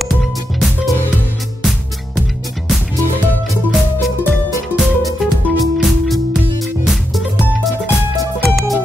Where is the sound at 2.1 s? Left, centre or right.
Centre.